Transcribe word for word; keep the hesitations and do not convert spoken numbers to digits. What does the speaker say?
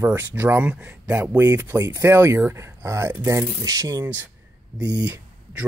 Reverse drum, that wave plate failure uh, then machines the